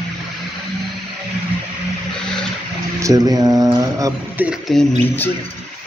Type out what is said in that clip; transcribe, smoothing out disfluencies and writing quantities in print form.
चलिए अब देखते हैं नीचे।